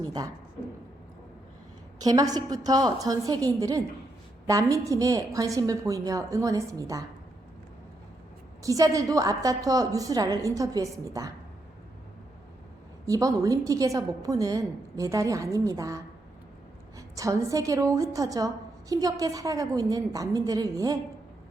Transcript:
개막식부터 전 세계인들은 난민팀에 관심을 보이며 응원했습니다. 기자들도 앞다퉈 유스라를 인터뷰했습니다. 이번 올림픽에서 목표는 메달이 아닙니다. 전 세계로 흩어져 힘겹게 살아가고 있는 난민들을 위해.